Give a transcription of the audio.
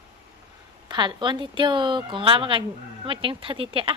Phạt ôn thì tiêu cũng ngon mà cái mà chẳng thật thì tiêu.